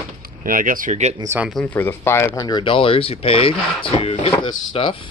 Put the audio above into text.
And I guess you're getting something for the $500 you paid to get this stuff.